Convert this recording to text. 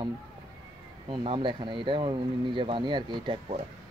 নাম লেখা নেই, এটা উনি নিজে বানিয়ে আর কি এই ট্যাগ পরা।